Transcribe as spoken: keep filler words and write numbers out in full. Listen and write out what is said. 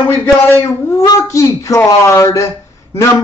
We've got a rookie card, number